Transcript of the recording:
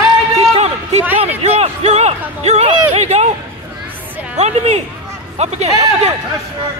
Keep coming, keep coming. You're up, you're up, you're up. There you go. Run to me. Up again, up again.